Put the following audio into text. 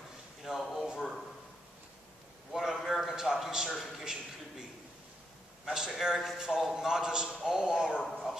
You know, over what American Top Team certification could be. Master Eric followed not just all our